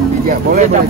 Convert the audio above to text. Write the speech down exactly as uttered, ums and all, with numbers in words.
Tiga, boleh, boleh.